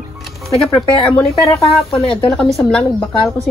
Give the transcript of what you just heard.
Naga-prepare amo ni, pero kahapon, nagadto na kami sa M'lang, nagbakal ko.